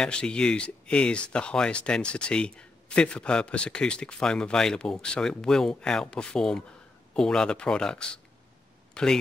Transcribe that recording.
Actually use is the highest density fit for purpose acoustic foam available, so it will outperform all other products. Please.